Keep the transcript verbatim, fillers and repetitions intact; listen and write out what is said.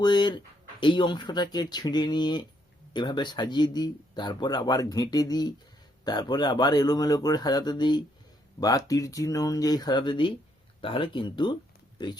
বইয়ের এই অংশটাকে ছিঁড়ে নিয়ে এভাবে সাজিয়ে দিই, তারপরে আবার ঘেঁটে দিই, তারপরে আবার এলোমেলো করে সাজাতে দিই বা তীর চিহ্ন অনুযায়ী সাজাতে দিই, তাহলে কিন্তু এই।